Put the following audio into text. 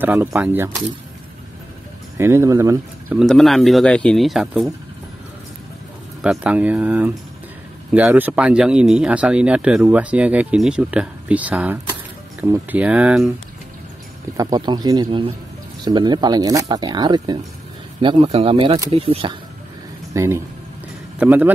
Terlalu panjang sih. Nah, ini teman-teman ambil kayak gini satu batangnya, nggak harus sepanjang ini, asal ini ada ruasnya kayak gini sudah bisa. Kemudian kita potong sini teman-teman. Sebenarnya paling enak pakai arit ya. Ini aku megang kamera jadi susah. Nah ini teman-teman.